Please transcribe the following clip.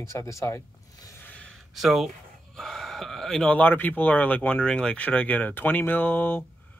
Side to side. So, you know, a lot of people are like wondering, like, should I get a 20 mil?